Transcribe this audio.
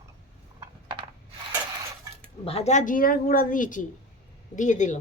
ভাজা জিরার গুঁড়া দিয়েছি, দিয়ে দিলাম।